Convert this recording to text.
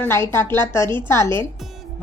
नाही टाकला तरी चालेल.